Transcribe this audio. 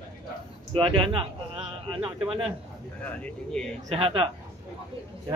So ada anak, anak macam mana? Dia tinggi. Sihat tak?